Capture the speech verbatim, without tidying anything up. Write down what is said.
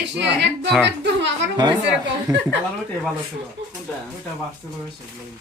একদম একদম আমারও মনে হয়েছে এরকম। কালার ওইটাই ভালো ছিল, ওইটা বাড়ছিল বেশি।